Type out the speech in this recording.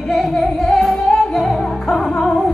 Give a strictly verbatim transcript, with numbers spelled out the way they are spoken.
Yeah, yeah, yeah, yeah, yeah. Come on.